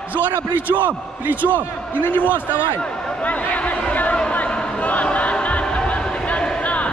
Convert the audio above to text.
Жора, плечом! Плечом! И на него вставай!